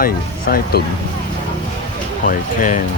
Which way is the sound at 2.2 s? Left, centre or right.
Left.